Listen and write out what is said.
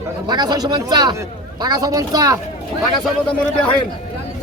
টাকা 650, টাকা 650, টাকা 650 মুরব্বী আহেন।